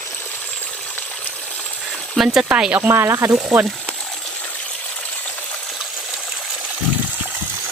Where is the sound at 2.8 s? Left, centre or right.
Right.